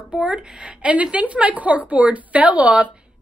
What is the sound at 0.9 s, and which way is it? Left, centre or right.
A woman's voice, right.